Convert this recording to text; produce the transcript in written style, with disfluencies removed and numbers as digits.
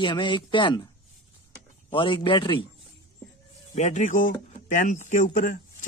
हमें एक पेन और एक बैटरी को पेन के ऊपर।